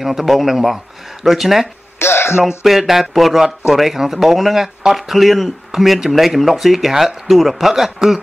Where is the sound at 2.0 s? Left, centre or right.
Left.